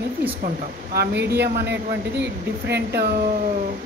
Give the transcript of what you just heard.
తీసుకుంటాం. ఆ మీడియం అనేటువంటిది డిఫరెంట్.